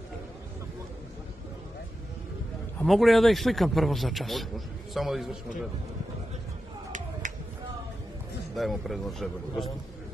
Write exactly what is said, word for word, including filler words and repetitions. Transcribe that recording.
A mogu li ja da ih slikam prvo za čas? Može, može. Samo da izvršimo žreb. Dajmo prednost žrebu. Gostu.